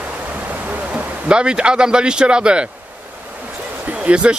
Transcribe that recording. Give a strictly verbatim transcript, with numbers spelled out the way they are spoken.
Dawid, Adam, daliście radę. Jesteście.